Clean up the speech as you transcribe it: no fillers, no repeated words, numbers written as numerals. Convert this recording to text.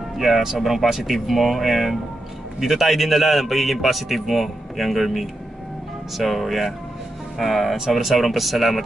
Yeah, sobrang positive mo and dito tayo dinala ng pagiging positive mo, younger me. So yeah, sobrang-sobrang pasasalamat.